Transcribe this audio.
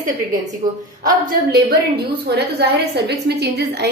Pregnancy को। अब जब लेबर इंड्यूस होना है तो जाहिर है सर्विक्स में चेंजेस।